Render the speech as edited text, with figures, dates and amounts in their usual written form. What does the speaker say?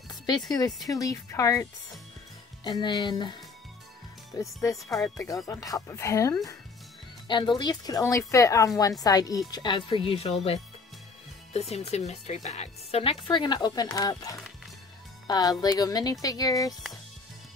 Basically, there's two leaf parts, and then there's this part that goes on top of him. And the leaves can only fit on one side each, as per usual with the Tsum Tsum mystery bags. So next we're going to open up Lego minifigures.